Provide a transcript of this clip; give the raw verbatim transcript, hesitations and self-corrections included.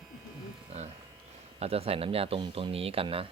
อ่า เราจะใส่น้ำยาตรงตรงนี้กันนะ